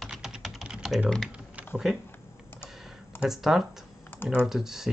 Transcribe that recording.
Payload. Okay, let's start in order to see.